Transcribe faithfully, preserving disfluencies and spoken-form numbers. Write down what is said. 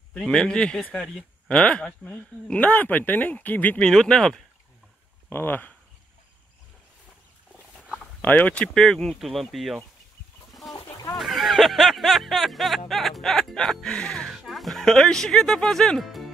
Menos de pescaria. Hã? Acho que menos de quinze minutos. Não, pai, não tem nem vinte minutos, né, Rob? Olha lá. Aí eu te pergunto, Lampião. Oxi, o que ele tá fazendo?